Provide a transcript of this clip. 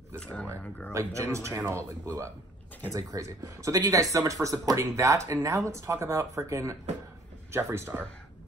This giveaway. Know, girl. Like Jen's channel like blew up. It's like crazy. So thank you guys so much for supporting that. And now let's talk about freaking Jeffree Star.